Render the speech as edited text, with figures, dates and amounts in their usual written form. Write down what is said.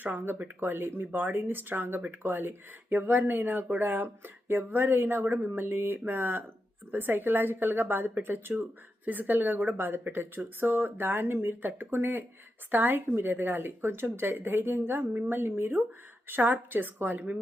స్ట్రాంగ్గా పెట్టుకోవాలి. మీ బాడీని స్ట్రాంగ్గా పెట్టుకోవాలి. ఎవరైనా కూడా మిమ్మల్ని సైకలాజికల్గా బాధ పెట్టచ్చు, ఫిజికల్గా కూడా బాధ పెట్టచ్చు. సో దాన్ని మీరు తట్టుకునే స్థాయికి మీరు ఎదగాలి. కొంచెం ధైర్యంగా మిమ్మల్ని మీరు షార్ప్ చేసుకోవాలి.